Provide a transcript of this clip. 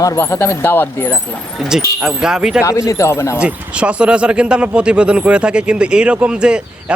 আমার বাসাতে আমি দাওয়াত দিয়ে রাখলাম। জি, আর গাভীটা গাভী নিতে হবে না। জি, সচরাচর কিন্তু আমরা প্রতিবেদন করে থাকি, কিন্তু এইরকম যে।